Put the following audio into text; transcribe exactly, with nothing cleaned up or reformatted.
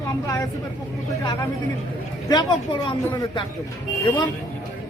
আমরা আইএসএফ এর পক্ষ থেকে আগামী দিনে ব্যাপক বড় আন্দোলনের ডাক দেবো এবং।